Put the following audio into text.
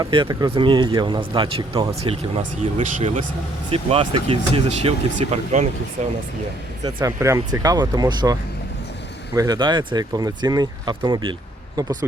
Я так розумію, є у нас датчик того, скільки в нас її лишилося. Всі пластики, всі защілки, всі парктроники, все у нас є. Це прям цікаво, тому що виглядає це як повноцінний автомобіль. Ну, по суті.